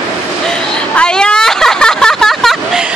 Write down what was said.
Ayan!